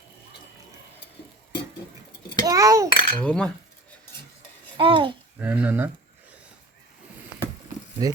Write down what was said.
ఓమా. ఏం నాన్న?